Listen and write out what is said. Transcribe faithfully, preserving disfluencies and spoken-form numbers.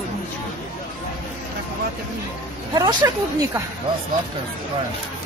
Хорошая клубника? Да, сладкая, сухая.